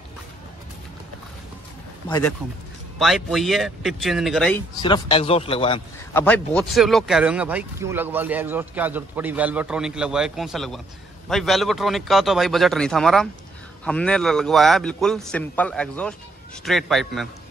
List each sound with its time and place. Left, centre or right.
2.0 s a man's voice: centre
3.0 s speech: centre
4.8 s a man's voice: centre
6.2 s speech: centre